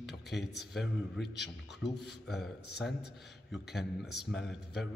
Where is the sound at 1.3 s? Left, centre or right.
Left.